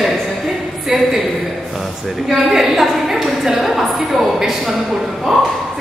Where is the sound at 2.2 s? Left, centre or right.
Centre.